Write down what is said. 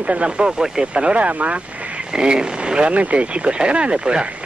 Tampoco este panorama, realmente de chicos a grandes, pues.